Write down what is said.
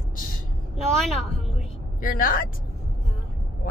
No, I'm not hungry. You're not? No.